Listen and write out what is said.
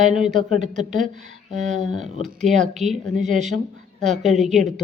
എന്തായാലും ഇതൊക്കെ എടുത്തിട്ട് വൃത്തിയാക്കി അതിന് ശേഷം കഴുകിയെടുത്തു.